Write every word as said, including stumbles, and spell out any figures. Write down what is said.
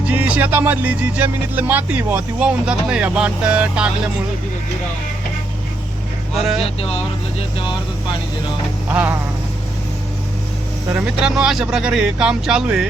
जी शेतामधली जी जमिनीतली माती आहे बुवा, ती वाहून जात नाही या बांट टाकल्यामुळं. तर- जे त्या वावरातलं जे त्या वावरातच पाणी जिराव. हा हा हा. तर मित्रांनो, अशा प्रकारे हे काम चालू आहे.